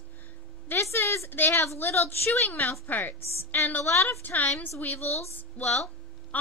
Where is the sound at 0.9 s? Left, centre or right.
Left.